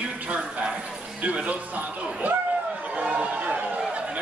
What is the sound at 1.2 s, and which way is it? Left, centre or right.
Speech, right.